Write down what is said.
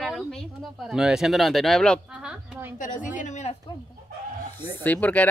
999 block. Ajá. Pero sí, no me las cuentas. Sí, porque era.